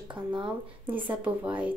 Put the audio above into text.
Канал. Не забывайте.